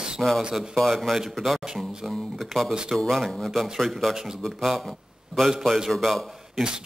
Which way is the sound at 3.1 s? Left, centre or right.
Centre.